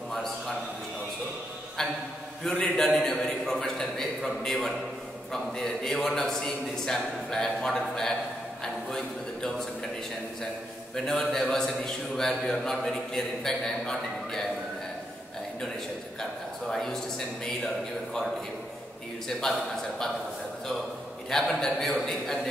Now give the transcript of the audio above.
Kumar's contribution also, and purely done in a very professional way from day one. From the day one of seeing the sample flat, model flat, and going through the terms and conditions, and whenever there was an issue where we are not very clear, in fact I am not in India, I am in Indonesia, Jakarta. So I used to send mail or give a call to him. He will say, "Pathukkalam sir, pathukkalam sir." So it happened that way only, and